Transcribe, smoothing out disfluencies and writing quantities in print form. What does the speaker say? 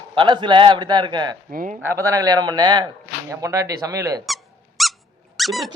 பழசுல அப்படித்தான் இருக்கேன். நான் இப்பதானே கல்யாணம் பண்ணேன். என் பொண்டாட்டி சமையல். திருச்சி.